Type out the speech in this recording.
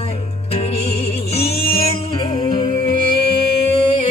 길이 있네.